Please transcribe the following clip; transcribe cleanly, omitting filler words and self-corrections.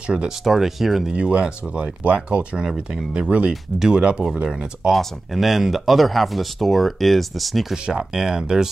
That started here in the US with like black culture and everything, and they really do it up over there, and it's awesome. And then the other half of the store is the sneaker shop, and there's